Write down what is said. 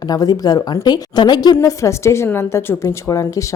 నవదీప్ గారు. అంటే తనకి ఉన్న ఫ్రస్ట్రేషన్ అంతా చూపించుకోవడానికి.